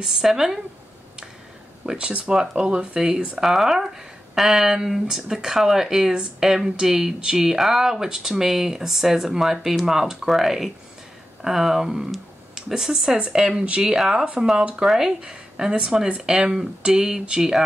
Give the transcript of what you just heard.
7, which is what all of these are. And the color is MDGR, which to me says it might be mild grey. This says MGR for mild grey, and this one is MDGR.